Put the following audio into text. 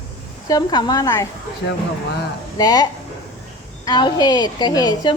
เชื่อมคำว่าอะไร เชื่อมคำว่า และเอาเหตุกับเหตุเชื่อม